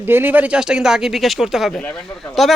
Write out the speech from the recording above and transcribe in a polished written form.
Delivery চার্জটা কিন্তু আগে বিকাশ করতে হবে। তবে।